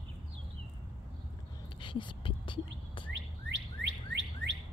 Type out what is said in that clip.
She's petite.